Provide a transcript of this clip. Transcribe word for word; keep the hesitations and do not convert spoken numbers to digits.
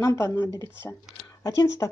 Нам понадобится один стакан.